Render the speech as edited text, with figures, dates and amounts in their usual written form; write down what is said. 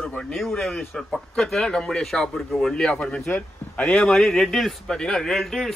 இருக்கும். New Revathi store பக்கத்தில் நம்முடைய ஷாப் இருக்கு, only offer menswear. அதே மாதிரி ரெட் ஹில்ஸ் பார்த்தீங்கன்னா ரெட் ஹில்ஸ்.